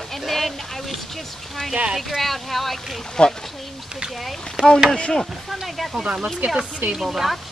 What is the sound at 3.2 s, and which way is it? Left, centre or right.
Speech, left.